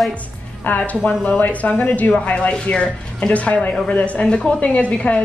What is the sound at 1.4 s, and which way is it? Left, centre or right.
A woman's voice, left.